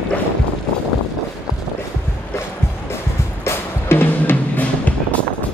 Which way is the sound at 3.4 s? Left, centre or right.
Left.